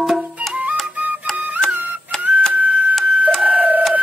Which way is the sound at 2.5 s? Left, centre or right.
Right.